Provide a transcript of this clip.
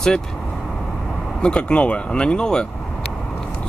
Цепь, ну как новая, она не новая.